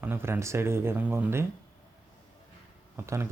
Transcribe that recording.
మన front side ఈ విధంగా ఉంది మొత్తానికి.